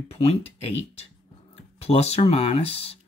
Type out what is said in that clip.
0.8 plus or minus.